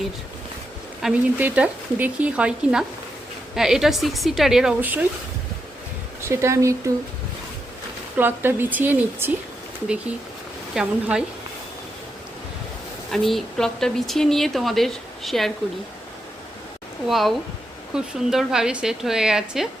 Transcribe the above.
আমি কিন্তু এটা দেখি হয় কি না। এটা 6 সিটারের অবশ্যই, সেটা আমি একটু ক্লথটা বিছিয়ে নিচ্ছি, দেখি কেমন হয়। আমি ক্লথটা বিছিয়ে নিয়ে তোমাদের শেয়ার করি। ওয়াও, খুব সুন্দরভাবে সেট হয়ে গেছে।